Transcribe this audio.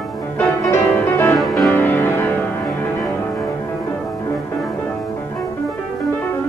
(no speech)